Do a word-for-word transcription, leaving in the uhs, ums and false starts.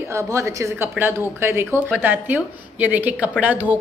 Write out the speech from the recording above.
बहुत अच्छे से कपड़ा धोकर देखो, बताती हूँ। ये देखिए कपड़ा धो।